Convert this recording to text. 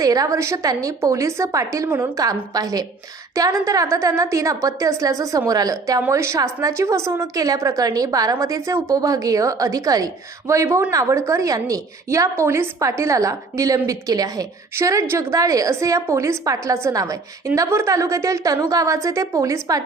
13 वर्ष त्यांनी पोलीस पाटील म्हणून काम पाहिले. त्यानंतर आता त्यांना 3 अपत्य असल्याचं समोर आलं. त्यामुळे शासनाची फसवणूक केल्याप्रकरणी बारामतीचे उपविभागीय अधिकारी वैभव नावडकर यांनी या पोलीस पाटीलाला निलंबित केले आहे. शरद जगदाळे असे या पोलीस पाटलाचं नाव आहे. इंदापूर तालुक्यातील टनू गावाचे ते पोलीस पाटील.